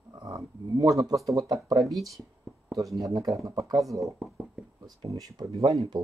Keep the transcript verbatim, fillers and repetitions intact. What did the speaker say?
Можно просто вот так пробить, тоже неоднократно показывал, с помощью пробивания.